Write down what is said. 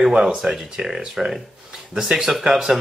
Well, Sagittarius, right? The Six of Cups and